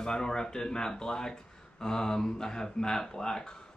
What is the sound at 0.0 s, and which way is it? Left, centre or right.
Speech, centre.